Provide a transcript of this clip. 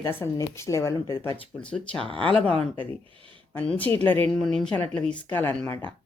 అసలు next level ఉంటుంది పచ్చి పులుసు, చాలా బాగుంటుంది. మంచి ఇట్లా 2-3 నిమిషాలు అట్లా విసుకాలన్నమాట.